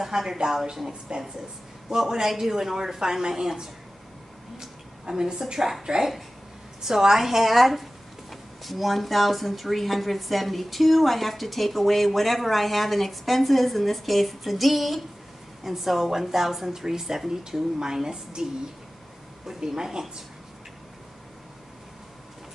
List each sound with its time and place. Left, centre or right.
0.0 s a woman's voice: centre